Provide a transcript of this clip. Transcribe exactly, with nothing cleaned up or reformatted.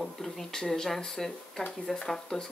Brwi czy rzęsy, taki zestaw to jest.